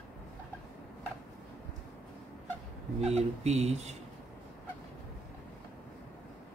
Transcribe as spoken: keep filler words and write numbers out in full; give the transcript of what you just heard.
We rupees.